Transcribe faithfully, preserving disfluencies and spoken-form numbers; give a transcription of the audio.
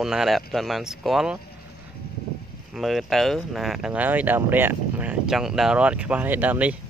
ណាដែលអត់ទាន់បានស្គាល់មើលទៅណាដឹងហើយដើមរយៈណាចង់ដើររត់ខ្វះនេះដើមនេះ។